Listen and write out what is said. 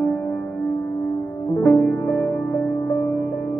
(no speech)